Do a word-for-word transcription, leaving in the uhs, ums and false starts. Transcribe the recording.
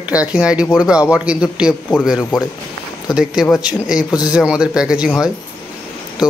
Tracking ID পড়বে, আবার কিন্তু টেপ পড়বে এর উপরে। তো দেখতে পাচ্ছেন এই প্রসেসে আমাদের প্যাকেজিং হয়। তো।